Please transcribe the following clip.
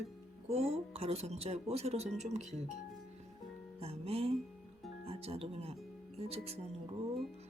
짧고 가로선 짧고 세로선 좀 길게. 그 다음에 아자도 그냥 일직선으로.